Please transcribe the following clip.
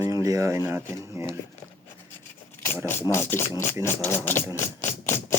Yung lihain natin ngayon para kumapit yung pinakakanton.